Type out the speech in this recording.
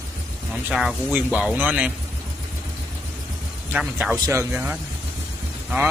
Không sao, cũng nguyên bộ nó anh em. Lát mình cạo sơn ra hết. Đó.